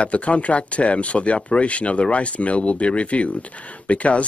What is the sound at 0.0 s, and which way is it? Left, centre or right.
Speech, left.